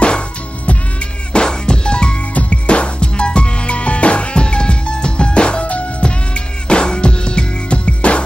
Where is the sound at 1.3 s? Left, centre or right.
Centre.